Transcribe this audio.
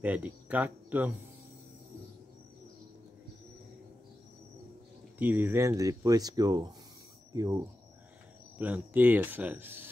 Pé de cacto. Tive vendo depois que eu plantei essas.